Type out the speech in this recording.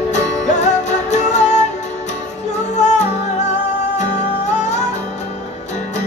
Kemajuan suara.